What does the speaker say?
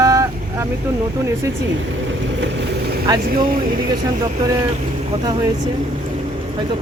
আমি তো নতুন এসেছি, আজকেও ইরিগেশন দপ্তরে কথা হয়েছে, হয়তো।